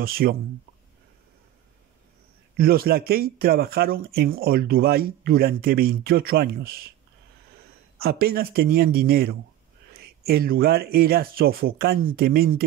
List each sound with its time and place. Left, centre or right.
0.0 s speech: right
2.5 s speech: right
8.0 s speech: right